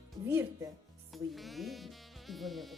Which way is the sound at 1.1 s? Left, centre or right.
Centre.